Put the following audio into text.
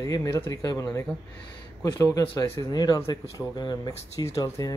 ये मेरा तरीका है बनाने का। कुछ लोगों के यहाँ स्लाइसेस नहीं डालते, कुछ लोगों के यहाँ मिक्स चीज़ डालते हैं।